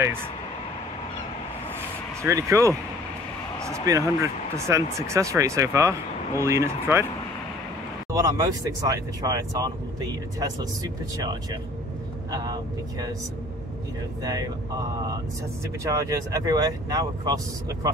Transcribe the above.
It's really cool. It's been 100% success rate so far, all the units I've tried. The one I'm most excited to try it on will be a Tesla Supercharger, because you know they are Tesla Superchargers everywhere now across.